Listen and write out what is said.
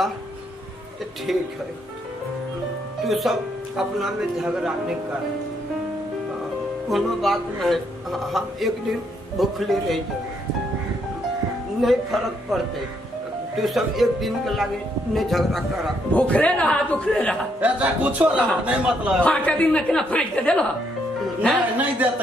तो ठीक है, तू सब अपना में झगड़ा नहीं कर, कोनो बात नहीं। हम एक दिन भूखले रह जाए, नहीं फर्क पड़ते। तू सब एक दिन के लागे नहीं झगड़ा करा। भूखले रहा दुखले रहा ऐसा कुछो रहा नहीं मतलब। फाटे दिन में केना फाँट के देलह? नहीं देते।